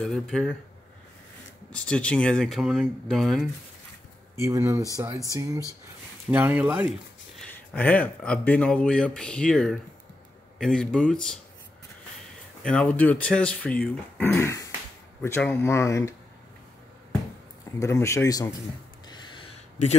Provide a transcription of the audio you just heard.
Other pair, stitching hasn't come undone, even on the side seams. Now I ain't gonna lie to you, I've been all the way up here in these boots, and I will do a test for you, which I don't mind, but I'm gonna show you something. Because